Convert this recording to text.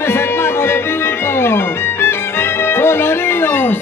Es hermano de Pinco. Coloridos.